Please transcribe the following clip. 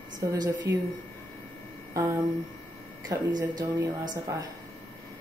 So there's a few companies that donate a lot of stuff. I